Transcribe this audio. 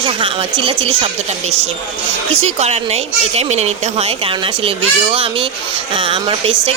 চিল্লাচিল্লি শব্দটা বেশি। কিছুই করার নাই, এটাই মেনে নিতে হয়। কারণ আসলে ভিডিও আমি আমার পেজটা।